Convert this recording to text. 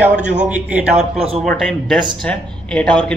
Our जो होगी 8 hour plus over time best है। 8 आवर के।